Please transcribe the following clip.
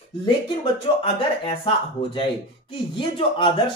लेकिन बच्चों अगर ऐसा हो जाए कि ये जो आदर्श